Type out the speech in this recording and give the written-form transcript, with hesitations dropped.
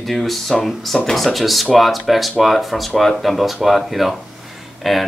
Do something such as squats, back squat, front squat, dumbbell squat, you know, and